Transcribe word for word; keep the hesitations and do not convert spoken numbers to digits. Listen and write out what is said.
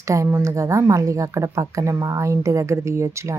Time ఉంది కదా, మళ్ళీ అక్కడ పక్కన మా ఇంటి దగ్గర తీయొచ్చులే.